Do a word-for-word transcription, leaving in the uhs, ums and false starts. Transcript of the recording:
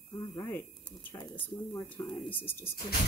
All right, we'll try this one more time. This is just gonna